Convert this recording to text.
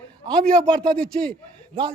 আমিও বার্তা দিচ্ছি।